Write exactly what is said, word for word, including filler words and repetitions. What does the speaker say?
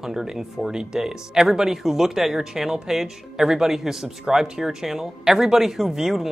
hundred forty days. Everybody who looked at your channel page, everybody who subscribed to your channel, everybody who viewed